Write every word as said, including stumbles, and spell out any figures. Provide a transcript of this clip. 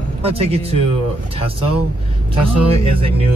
I'll take you to Tesso. Tesso oh. is a new